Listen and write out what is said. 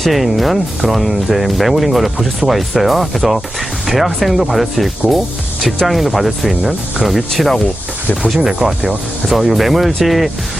있는 그런 이제 매물인 거를 보실 수가 있어요. 그래서 대학생도 받을 수 있고 직장인도 받을 수 있는 그런 위치라고 이제 보시면 될 것 같아요. 그래서 이 매물지